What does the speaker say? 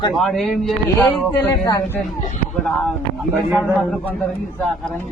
వాడు ఏం చేయలేదు సార్. ఏం చేయలేదు సార్. ఒకటి బియ్యం కార్డు మాత్రం కొందరికి సహకారం.